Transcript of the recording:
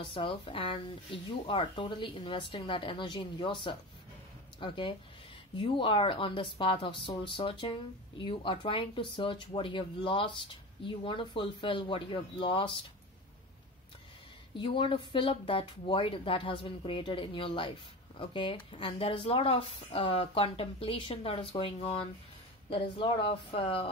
Yourself, and you are totally investing that energy in yourself. Okay, you are on this path of soul searching. You are trying to search what you have lost. You want to fulfill what you have lost. You want to fill up that void that has been created in your life. Okay, and there is a lot of contemplation that is going on. There is a lot of